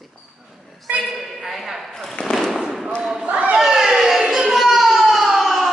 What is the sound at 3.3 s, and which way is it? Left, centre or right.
Crowd, right.